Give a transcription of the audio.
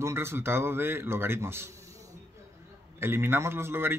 Un resultado de logaritmos. Eliminamos los logaritmos.